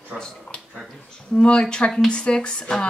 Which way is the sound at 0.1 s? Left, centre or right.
Centre.